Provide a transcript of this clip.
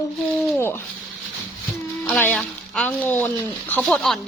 หู้ อะไรอะองุ่นข้าวโพดอ่อน